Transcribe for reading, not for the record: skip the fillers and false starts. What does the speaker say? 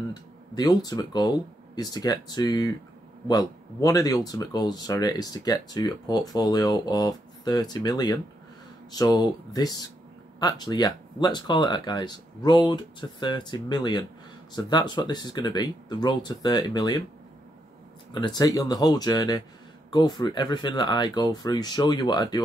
The ultimate goal is to get to, well, one of the ultimate goals, sorry, is to get to a portfolio of 30 million. So this, actually, yeah, let's call it that, guys. Road to 30 million. So that's what this is going to be, the road to 30 million. I'm going to take you on the whole journey, go through everything that I go through, show you what I do.